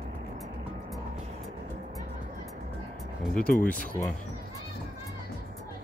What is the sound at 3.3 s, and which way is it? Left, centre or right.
Speech, centre.